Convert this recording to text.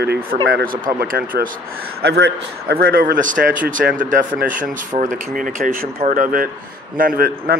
For matters of public interest. I've read over the statutes and the definitions for the communication part of it. None of it.